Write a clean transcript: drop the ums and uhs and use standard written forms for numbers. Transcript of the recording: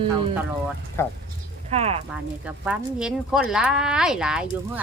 เข้าตลอด ครับ ค่ะ บ้านนี้ก็ฝันเห็นคนหลายหลายอยู่เฮือน